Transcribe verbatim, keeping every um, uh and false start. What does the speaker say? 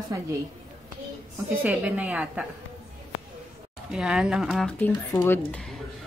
Na Jay? Magsi seven na yata. Yan ang aking food.